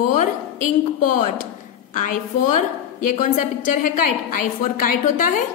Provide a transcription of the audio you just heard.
For ink pot. I for, ये कौन सा पिक्चर है? Kite. I for kite होता है।